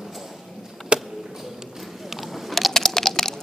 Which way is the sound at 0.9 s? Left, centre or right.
Right.